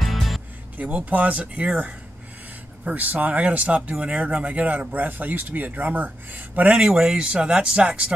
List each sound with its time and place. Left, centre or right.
0.0 s music: centre
0.7 s speech: right
2.8 s speech: right
7.0 s speech: centre